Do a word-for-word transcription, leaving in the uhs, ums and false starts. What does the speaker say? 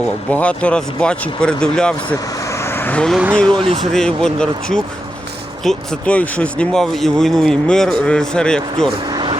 Багато раз бачив, передивлявся. В головній ролі Сергій Бондарчук. Це той, що знімав і "Війну, і мир", режисер і актер.